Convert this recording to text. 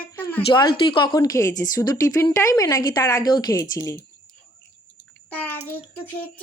জল তুই কখন খেয়েছিস? শুধু টিফিন টাইমে নাকি তার আগেও খেয়েছিলি? তার আগে একটু খেয়েছি।